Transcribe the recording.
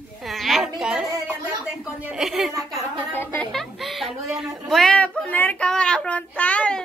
Normita debería andar escondiéndose de la cámara, hombre. Salude a nuestro. Voy a poner cámara frontal.